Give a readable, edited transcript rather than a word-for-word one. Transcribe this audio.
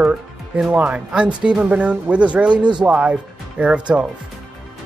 In line. I'm Stephen Benoon with Israeli News Live. Erev Tov.